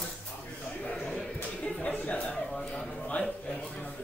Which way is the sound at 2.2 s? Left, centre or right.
Centre.